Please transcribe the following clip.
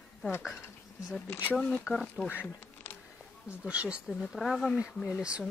Так, запеченный картофель с душистыми травами, хмели.